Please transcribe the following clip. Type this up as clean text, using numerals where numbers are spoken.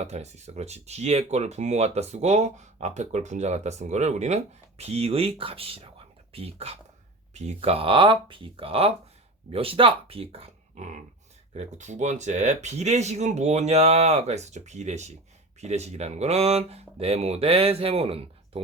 나타낼 수 있어. 그렇지. 뒤에 거를 분모 갖다 쓰고 앞에 걸 분자 갖다 쓴 거를 우리는 B의 값이라고 합니다. B값. B값, B값. 몇이다? B값. 그랬고 두 번째 비례식은 무엇냐? 아까 했었죠. 비례식. 비례식이라는 거는 네모 대 세모는.